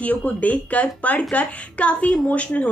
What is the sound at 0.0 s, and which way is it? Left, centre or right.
A woman's voice, left.